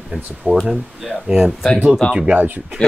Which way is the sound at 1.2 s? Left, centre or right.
Centre.